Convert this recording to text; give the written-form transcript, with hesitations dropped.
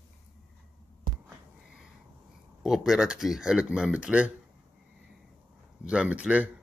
פה פירקתי חלק מהמתלה, זה המתלה.